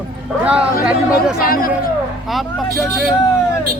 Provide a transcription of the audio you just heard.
या रॅलीमध्ये सामील आहे. हा पक्षाचे.